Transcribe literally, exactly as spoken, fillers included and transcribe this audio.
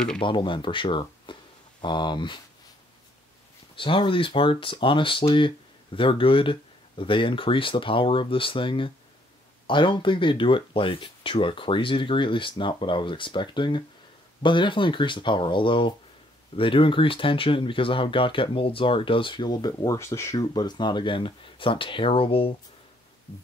Bottlemen for sure. Um, so how are these parts? Honestly, they're good. They increase the power of this thing. I don't think they do it, like, to a crazy degree, at least not what I was expecting. But they definitely increase the power, although they do increase tension, and because of how GotCat molds are, it does feel a bit worse to shoot, but it's not, again, it's not terrible.